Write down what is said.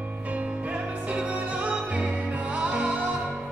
¿Qué me sirve la vida?